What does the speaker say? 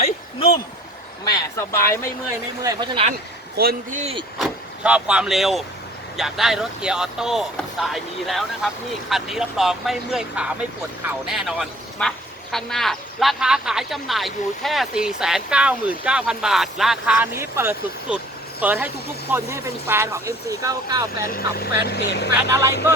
นุ่มแหม่สบายไม่เมื่อยไม่เมื่อย เพราะฉะนั้นคนที่ ชอบความเร็ว อยากได้รถเกียร์ออโต้สายมีแล้วนะครับนี่คันนี้รับรองไม่เมื่อยขาไม่ปวดเข่าแน่นอนมาข้างหน้า ราคาขายจำหน่ายอยู่แค่ 499,000 บาท ราคานี้เปิดสุดๆ เปิดให้ทุกๆ คนที่เป็นแฟนของ MC99 แฟนคลับแฟนเพจแฟนอะไรก็